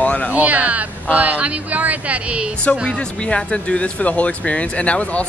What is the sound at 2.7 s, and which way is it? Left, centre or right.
Speech, left.